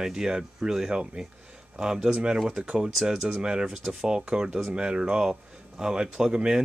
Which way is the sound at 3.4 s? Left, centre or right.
Centre.